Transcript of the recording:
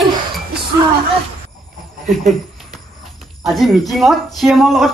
আজি মিটিঙত CMৰ লগত।